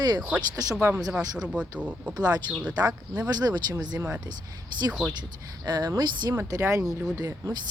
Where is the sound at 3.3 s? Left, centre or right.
Right.